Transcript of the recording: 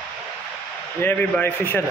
ये भी बाईफेशियल।